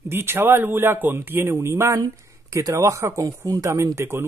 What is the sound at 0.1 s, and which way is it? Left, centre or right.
Speech, right.